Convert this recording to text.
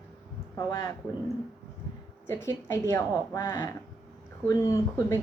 เพราะว่าคุณ จะคิดไอเดียออกว่า คุณเป็น